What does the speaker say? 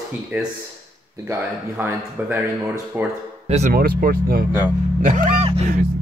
He is the guy behind Bavarian Motorsport. Is it motorsport? No. No.